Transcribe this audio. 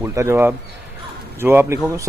उल्टा जवाब जो आप लिखोगे उससे।